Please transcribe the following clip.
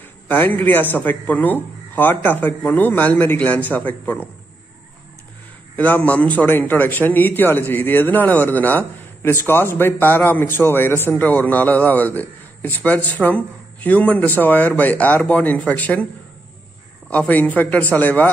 Pancreas affect பண்ணும், heart affect பண்ணும், மேல்மரி glands affect பண்ணும். இதான் மம்ஸோட இன்ட்ரோடக்ஷன். ஈத்தியாலஜி, இது எதனால வருதுன்னா it is caused by paramyxo வைரஸ்ன்ற ஒரு நாள தான் வருது. It spreads from human reservoir by airborne infection of infected saliva.